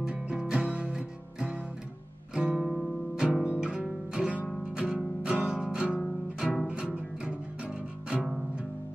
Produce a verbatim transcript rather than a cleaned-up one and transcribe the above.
(no speech)